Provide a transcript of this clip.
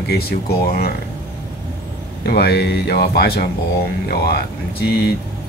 幾少個啦，因為又話擺上網，又話唔知。